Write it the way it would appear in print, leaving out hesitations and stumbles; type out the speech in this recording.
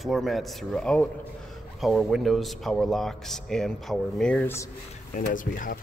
Floor mats throughout, power windows, power locks, and power mirrors. And as we hop